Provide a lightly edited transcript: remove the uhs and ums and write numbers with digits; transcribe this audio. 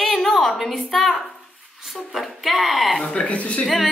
Enorme, mi sta... Non so perché. Ma perché tu sei